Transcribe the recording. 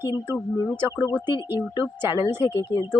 কিন্তু মিমি চক্রবর্তীর YouTube channel থেকে কিন্তু।